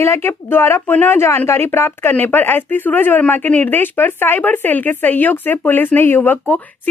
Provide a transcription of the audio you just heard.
महिला के द्वारा पुनः जानकारी प्राप्त करने पर एसपी सूरज वर्मा के निर्देश पर साइबर सेल के सहयोग से पुलिस ने युवक को।